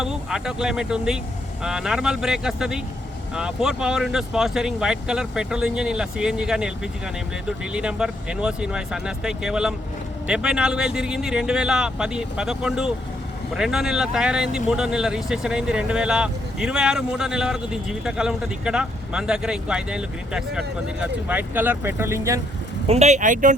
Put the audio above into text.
Auto climate ఉంది, normal break వస్తుంది, four power windows, power steering, white colour, petrol engine. ఇలా CNG కానీ LPG కానీ ఏం లేదు. ఢిల్లీ number, NOC, invoice అన్నీ వస్తాయి. కేవలం 74,000 తిరిగింది. 2010 11 రెండో నెల తయారైంది, మూడో నెల రిజిస్ట్రేషన్ అయింది. 2026 మూడో నెల వరకు దీని జీవితకాలం ఉంటుంది. ఇక్కడ మన దగ్గర ఇంకో 5 ఏళ్ళు గ్రీన్ ట్యాక్స్ కట్టుకొని తిరగచ్చు. White colour, petrol engine, Hyundai i20.